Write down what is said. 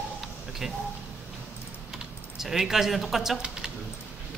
이렇게. 자, 여기까지는 똑같죠?